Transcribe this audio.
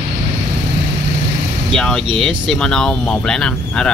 Giò dĩa Shimano 105 R.